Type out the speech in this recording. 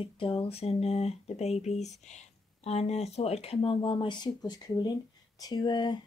Dolls and the babies, and I thought I'd come on while my soup was cooling to